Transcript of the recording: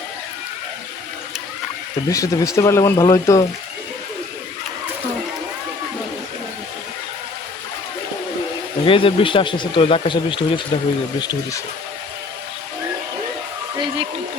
তো বৃষ্টিতে ভিজতে পারলে মন ভালো হইতো। এই যে বৃষ্টি আসতেছে তো, আকাশে বৃষ্টি হইতেছে, দেখো এই যে বৃষ্টি হইতেছে। এই যে একটু একটু।